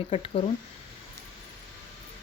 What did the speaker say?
Cut करून.